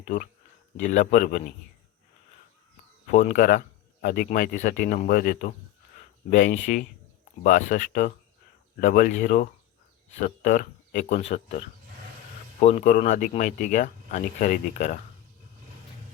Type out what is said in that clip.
जिल्हा परभणी. फोन करा. अधिक माहितीसाठी नंबर देतो, 8262007069. फोन करून अधिक माहिती घ्या आणि खरेदी करा.